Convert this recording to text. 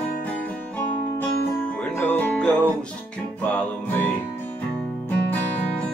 Where no ghost can follow me.